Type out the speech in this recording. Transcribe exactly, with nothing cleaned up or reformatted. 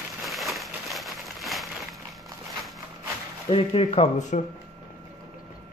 Elektrik kablosu.